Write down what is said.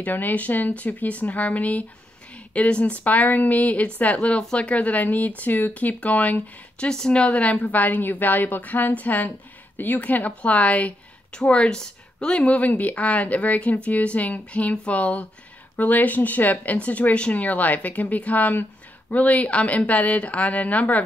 Donation to Peace and Harmony. It is inspiring me. It's that little flicker that I need to keep going, just to know that I'm providing you valuable content that you can apply towards really moving beyond a very confusing, painful relationship and situation in your life. It can become really embedded on a number of